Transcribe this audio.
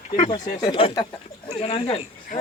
Temper শেষ। বুঝছেন uncle?